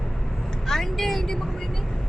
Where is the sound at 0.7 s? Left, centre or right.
Centre.